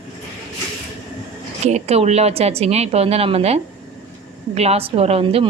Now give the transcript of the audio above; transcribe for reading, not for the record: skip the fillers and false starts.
கேக்கை உள்ளே வச்சாச்சுங்க. இப்போ வந்து நம்ம அந்த கிளாஸ் டோரை வந்து